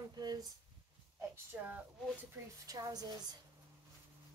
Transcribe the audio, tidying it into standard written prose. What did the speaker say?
Jumpers, extra waterproof trousers.